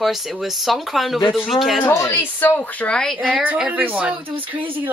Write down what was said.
Course, it was Songkran over the weekend. Totally soaked, right? There, totally everyone. Soaked. It was crazy.